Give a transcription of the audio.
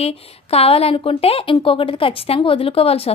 కావాలనుకుంటే ఇంకొకటి ఖచ్చితంగా వదులుకోవాల్సి.